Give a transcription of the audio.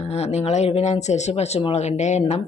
നിങ്ങളെ എരിവിനനുസരിച്ച് പച്ചമുളകിന്റെ എണ്ണം.